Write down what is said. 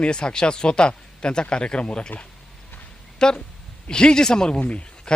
साक्षात स्वतः त्यांचा कार्यक्रम उरकला. तर ही जी समरभूमी आहे.